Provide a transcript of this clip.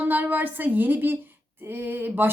Varsa yeni bir